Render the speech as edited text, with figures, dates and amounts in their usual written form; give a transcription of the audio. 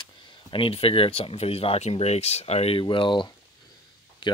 I need to figure out something for these vacuum brakes. I will get